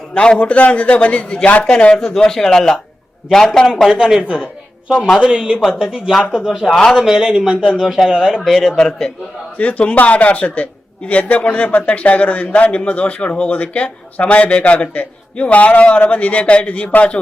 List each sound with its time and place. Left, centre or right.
0.1 s a man's voice: centre
3.8 s a man's voice: centre
9.6 s a man's voice: left